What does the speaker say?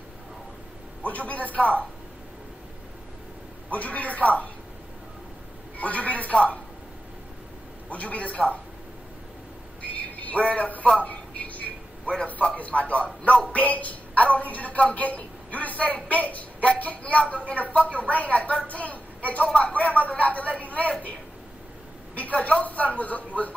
Would you be this calm? Would you be this calm? Would you be this calm? Would you be this calm? Where the fuck is my daughter? No, bitch. I don't need you to come get me. You the same bitch that kicked me out in the fucking rain at 13 and told my grandmother not to let me live there. Because your son was.